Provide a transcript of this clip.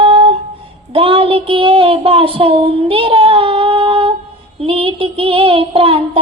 గాలికి ఏ భాష ఉందిరా, నీటికి ఏ ప్రాంతం.